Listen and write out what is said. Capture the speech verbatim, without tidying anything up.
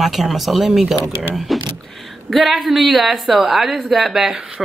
My camera, so let me go, girl. Good afternoon, you guys. So I just got back from